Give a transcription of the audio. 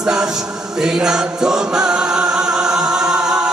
Ty na to máš.